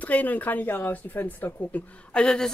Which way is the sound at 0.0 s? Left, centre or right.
Left.